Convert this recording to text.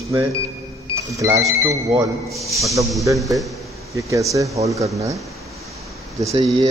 इसमें glass to wall मतलब wooden पे ये कैसे हॉल करना है। जैसे ये।